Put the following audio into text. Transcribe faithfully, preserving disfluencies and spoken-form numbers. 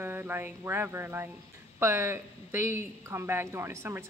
like wherever, like, but they come back during the summertime.